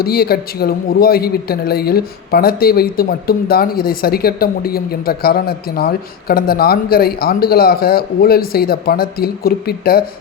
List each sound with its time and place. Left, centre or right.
0.0 s a man's voice: left